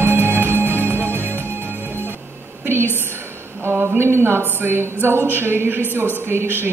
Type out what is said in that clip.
Приз в номинации «За лучшее режиссерское решение».